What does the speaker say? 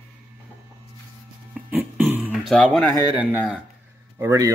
So I went ahead and already